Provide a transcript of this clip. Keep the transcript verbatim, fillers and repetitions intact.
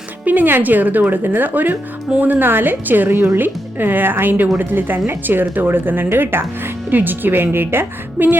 പിന്നെ ഞാൻ ചേർത്ത് കൊടുക്കുന്നത് ഒരു മൂന്ന് നാല് ചെറിയുള്ളി അതിന്റെ കൂട്ടത്തിൽ തന്നെ ചേർത്ത് കൊടുക്കുന്നുണ്ട് കേട്ടോ, രുചിക്ക് വേണ്ടിയിട്ട്. പിന്നെ.